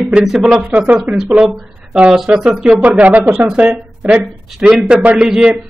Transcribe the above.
Principle of stresses, principle of stresses के ऊपर ज्यादा क्वेश्चंस है, राइट। स्ट्रेन पे पढ़ लीजिए।